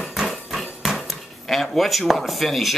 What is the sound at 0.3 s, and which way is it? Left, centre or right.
Dishes, centre.